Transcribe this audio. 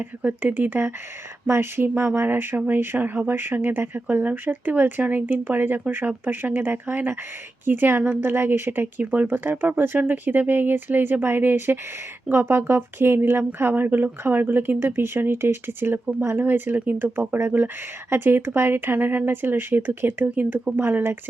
দেখা করতে দিদা, মাসি, মামারা সবাই সবার সঙ্গে দেখা করলাম। সত্যি বলছি, অনেকদিন পরে যখন সবার সঙ্গে দেখা হয় না, কী যে আনন্দ লাগে সেটা কি বলবো। তারপর প্রচণ্ড খিদে পেয়ে গিয়েছিলো, এই যে বাইরে এসে গপাগপ খেয়ে নিলাম খাবারগুলো। খাবারগুলো কিন্তু ভীষণই টেস্টি ছিল, খুব ভালো হয়েছিল কিন্তু পকোড়াগুলো। আর যেহেতু বাইরে ঠান্ডা ঠান্ডা ছিল সেহেতু খেতেও কিন্তু খুব ভালো লাগছে।